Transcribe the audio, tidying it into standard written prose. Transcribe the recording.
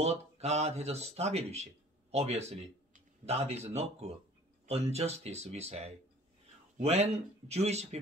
What God has established, obviously, that is not good. Injustice, we say. When Jewish people